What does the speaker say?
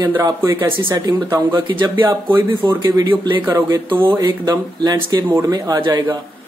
अंदर आपको एक ऐसी सेटिंग बताऊंगा कि जब भी आप कोई भी 4K video play करोगे तो वो एकदम लैंडस्केप मोड में आ जाएगा।